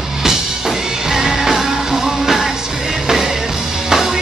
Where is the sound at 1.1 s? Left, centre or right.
Centre.